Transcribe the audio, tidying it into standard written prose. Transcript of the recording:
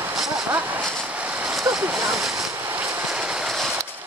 Like that. Stop it now.